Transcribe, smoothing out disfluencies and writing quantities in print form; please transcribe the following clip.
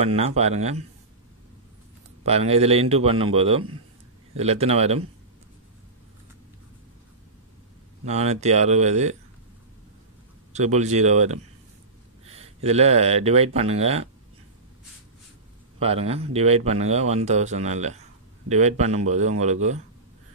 பண்ணால் பாருங்கள், இதில் இன்டூ பண்ணும்போது இதில் எத்தனை வரும்? 460 000 வரும். இதில் டிவைட் பண்ணுங்கள், பாருங்கள், டிவைட் பண்ணுங்கள் 1000 டிவைட் பண்ணும்போது உங்களுக்கு.